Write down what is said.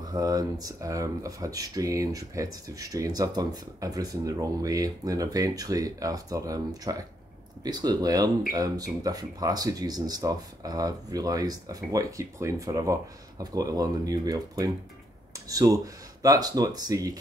My hand, I've had strains, repetitive strains. I've done everything the wrong way. And then eventually, after trying to basically learn some different passages and stuff, I've realised if I want to keep playing forever, I've got to learn a new way of playing. So that's not to say you